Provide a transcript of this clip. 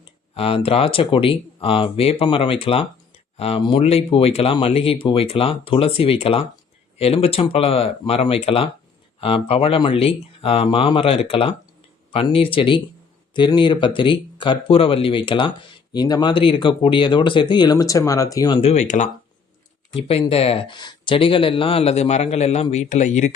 திராட்சை கொடி, வேப்ப மரம் வைக்கலாம், முல்லைப்பூ வைக்கலாம், மல்லிகை பூ வைக்கலாம், துளசி வைக்கலாம், எலுமிச்சம்பழ மரம் வைக்கலாம், பவளமல்லி, மாமரம் இருக்கலாம், பன்னீர் செடி, திருநீறு பத்திரி, கற்பூரவல்லி வைக்கலாம். இந்த மாதிரி இருக்கக்கூடியதோடு சேர்த்து எலுமிச்சை மரத்தையும் வந்து வைக்கலாம். இப்போ இந்த செடிகள் எல்லாம் அல்லது மரங்கள் எல்லாம் வீட்டில்.